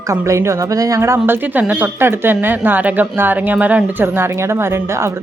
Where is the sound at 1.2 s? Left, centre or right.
Right.